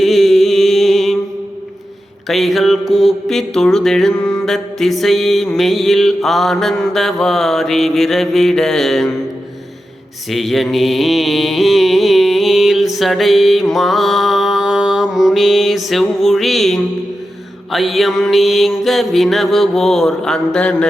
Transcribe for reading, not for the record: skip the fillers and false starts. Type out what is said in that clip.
கைகள் கூப்பி தொழுதெழுந்த திசை மெய்யில் ஆனந்த வாரி விரவிட செய்யநீல் சடை மாமுனி செவ்வுழி ஐயம் நீங்க வினவுவோர் அந்தண.